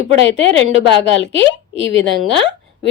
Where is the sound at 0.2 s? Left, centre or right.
Left.